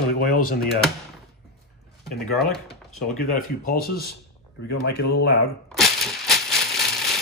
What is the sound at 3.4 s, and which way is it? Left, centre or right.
Speech, left.